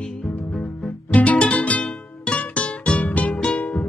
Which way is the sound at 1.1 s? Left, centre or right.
Left.